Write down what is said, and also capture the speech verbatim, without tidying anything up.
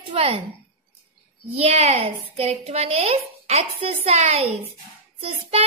One. Yes, correct one is exercise. So spell.